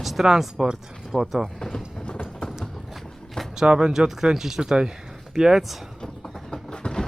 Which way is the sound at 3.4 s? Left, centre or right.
Centre.